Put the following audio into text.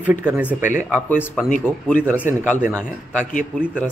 Fit करने से पहले आपको इस पन्नी को पूरी तरह से निकाल देना है ताकि ये पूरी तरह।